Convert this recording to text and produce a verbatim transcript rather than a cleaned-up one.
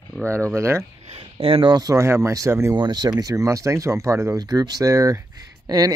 Right over there. And also I have my seventy-one and seventy-three Mustang, so I'm part of those groups there. And